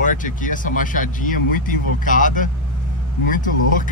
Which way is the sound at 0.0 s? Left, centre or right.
Left.